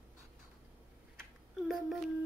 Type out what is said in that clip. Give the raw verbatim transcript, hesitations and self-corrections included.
Mama.